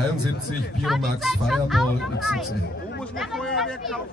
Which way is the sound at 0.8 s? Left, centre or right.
Centre.